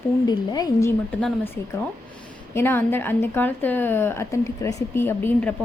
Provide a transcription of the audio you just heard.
பூண்டு இல்லை, இஞ்சி மட்டும்தான் நம்ம சேர்க்குறோம். ஏன்னா அந்த காலத்து அத்தன்டிக் ரெசிபி அப்படின்றப்போ.